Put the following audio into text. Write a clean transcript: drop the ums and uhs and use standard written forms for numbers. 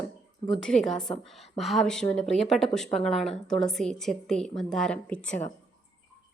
ബുദ്ധിവികാസം. മഹാവിഷ്ണുവിന് പ്രിയപ്പെട്ട പുഷ്പങ്ങളാണ് തുളസി, ചെത്തി, മന്ദാരം, പിച്ചകം.